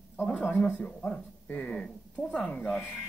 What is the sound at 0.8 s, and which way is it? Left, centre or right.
Speech, centre.